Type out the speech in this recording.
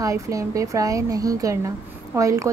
High flame पे fry नहीं करना। ऑयल को।